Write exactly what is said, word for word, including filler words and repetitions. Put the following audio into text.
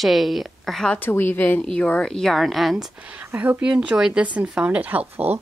Or how to weave in your yarn ends. I hope you enjoyed this and found it helpful.